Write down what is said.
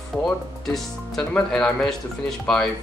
For this tournament, and I managed to finish by